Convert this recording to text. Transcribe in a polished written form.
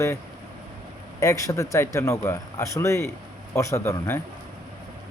একসাথে চারটা নৌকা আসলেই অসাধারণ। হ্যাঁ।